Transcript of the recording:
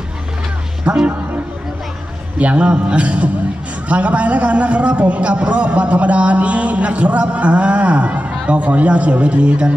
ครับ อย่างเนาะ ผ่านกันไปแล้วกันนะครับผมกับรอบบัตรธรรมดานี้นะครับ ก็ขออนุญาตเขียนเวทีกัน